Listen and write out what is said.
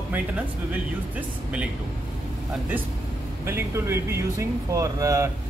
Maintenance, we will use this milling tool, and this milling tool we will be using for